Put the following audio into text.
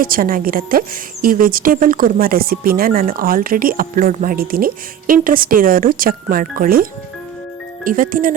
ಚೆನ್ನಾಗಿರುತ್ತೆ. ಈ ವೆಜಿಟೇಬಲ್ ಕುರ್ಮಾ ರೆಸಿಪಿನ ನಾನು ಆಲ್ರೆಡಿ ಅಪ್ಲೋಡ್ ಮಾಡಿದ್ದೀನಿ. ಇಂಟ್ರೆಸ್ಟ್ ಇರೋರು ಚೆಕ್ ಮಾಡ್ಕೊಳ್ಳಿ. ಇವತ್ತಿನ.